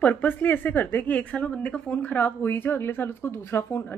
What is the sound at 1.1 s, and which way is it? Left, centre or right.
Speech, centre.